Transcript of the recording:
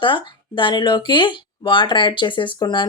దానిలోకి water add చేసేసుకున్నాను.